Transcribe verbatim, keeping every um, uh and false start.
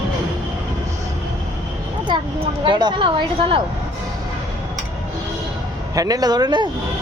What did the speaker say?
আচ্ছা, গাড়িটা চালাও, গাড়িটা চালাও। হ্যান্ডেলটা ধরে নে।